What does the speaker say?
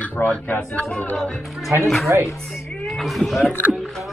Broadcasted to the world. Tenants' rights.